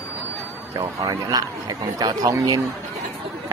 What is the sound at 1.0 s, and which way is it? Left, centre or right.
Speech, right.